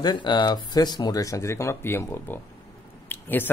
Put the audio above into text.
Face modulation, যেটাকে আমরা PM বলবো। এছাড়া।